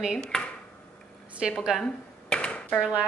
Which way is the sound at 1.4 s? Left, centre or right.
Centre.